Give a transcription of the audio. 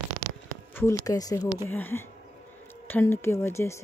फूल कैसे हो गया है ठंड के वजह से।